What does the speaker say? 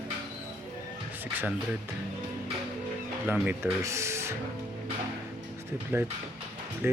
600 ilang meters. Street light.